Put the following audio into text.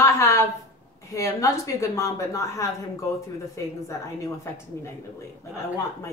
Not have him, not just be a good mom, but not have him go through the things that I knew affected me negatively. Like, I want my